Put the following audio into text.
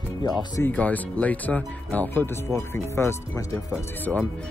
Yeah, I'll see you guys later, and I'll upload this vlog, I think, first Wednesday or Thursday. So.